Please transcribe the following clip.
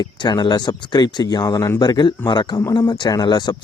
சேனலை சப்ஸ்கிரைப் செய்யாத நண்பர்கள் மறக்காமல் நம்ம சேனலை